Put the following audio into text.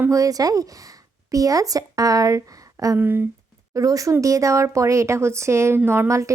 হয়ে যায়। পেঁয়াজ আর রসুন দিয়ে দেওয়ার পরে এটা হচ্ছে নর্মাল।